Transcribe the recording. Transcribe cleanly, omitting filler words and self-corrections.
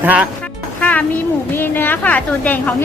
ฮะ ค่ะมีหมูมีเนื้อค่ะ จุดเด่นของ